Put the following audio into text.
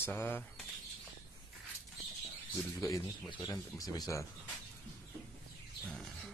Bisa. Begitu juga ini sampai sore masih bisa. Nah.